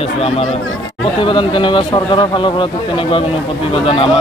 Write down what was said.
আছোঁ। আমাৰ প্ৰতিবেদন তেনেকুৱা চৰকাৰৰ ফালৰ পৰাতো তেনেকুৱা কোনো প্ৰতিবেদন আমাক।